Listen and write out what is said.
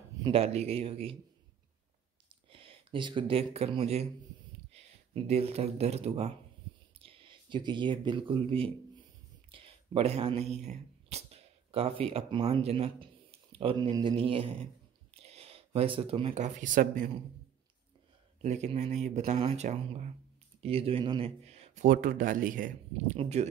डाली गई होगी, जिसको देखकर मुझे दिल तक दर्द हुआ, क्योंकि ये बिल्कुल भी बढ़िया नहीं है, काफ़ी अपमानजनक और निंदनीय है। वैसे तो मैं काफ़ी सभ्य हूँ, लेकिन मैंने ये बताना चाहूँगा, ये जो इन्होंने फ़ोटो डाली है, जो।